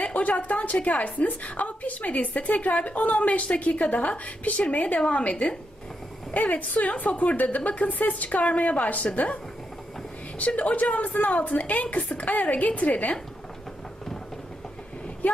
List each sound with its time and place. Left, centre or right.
0.0 s a woman's voice: left
6.3 s a woman's voice: left
10.4 s a woman's voice: left
15.2 s speech: left